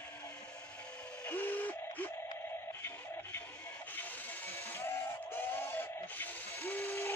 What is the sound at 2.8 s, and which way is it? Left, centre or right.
Music, left.